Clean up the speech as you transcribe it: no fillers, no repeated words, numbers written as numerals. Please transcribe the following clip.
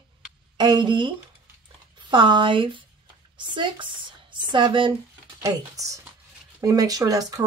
80, 5, 6, 7, 8. Let me make sure that's correct.